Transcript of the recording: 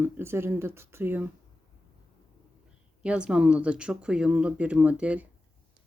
Üzerinde tutayım. Yazmamla da çok uyumlu bir model.